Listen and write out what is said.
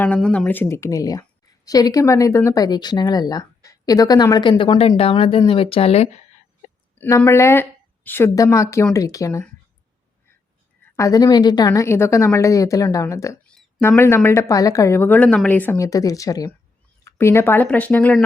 ആണെന്ന് നമ്മൾ ചിന്തിക്കുന്നില്ല. ശരിക്കും പറഞ്ഞാൽ ഇതൊന്നും പരീക്ഷണങ്ങളല്ല. ഇതൊക്കെ നമ്മൾക്ക് എന്തുകൊണ്ട് ഉണ്ടാവണതെന്ന് വെച്ചാൽ നമ്മളെ ശുദ്ധമാക്കിക്കൊണ്ടിരിക്കുകയാണ്. അതിനു വേണ്ടിയിട്ടാണ് ഇതൊക്കെ നമ്മളുടെ ജീവിതത്തിൽ ഉണ്ടാവുന്നത്. നമ്മൾ നമ്മളുടെ പല കഴിവുകളും നമ്മൾ ഈ സമയത്ത് തിരിച്ചറിയും. പിന്നെ പല പ്രശ്നങ്ങളും.